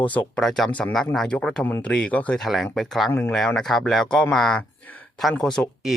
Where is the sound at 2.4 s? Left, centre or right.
Centre.